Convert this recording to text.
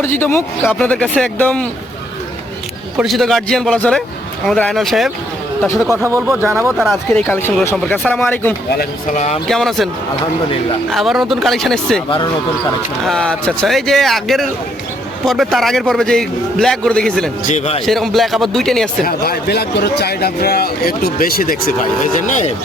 পরিচিত মুখ, আপনাদের কাছে একদম পরিচিত গার্জিয়ান বলা চলে, আমাদের আয়নাল সাহেব। তার সাথে কথা বলবো, জানাবো তার আজকের এই কালেকশনগুলো সম্পর্কে। আসসালামু আলাইকুম। ওয়ালাইকুম সালাম। কেমন আছেন? আলহামদুলিল্লাহ। আবার নতুন কালেকশন এসেছে? আবারও নতুন কালেকশন। আচ্ছা, এই যে আগের পর্বে, তার আগের পর্বে যে ব্ল্যাক করে দেখেছিলেন, জি ভাই। সেরকম ব্ল্যাক আবার দুইটা নিয়ে আসছেন। হ্যাঁ ভাই, ব্ল্যাক গরুর চাহিদা আমরা একটু বেশি দেখছি ভাই, ওই জন্য।